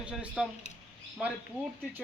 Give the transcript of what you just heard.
Pension ఇస్తాం. మరి పూర్తి.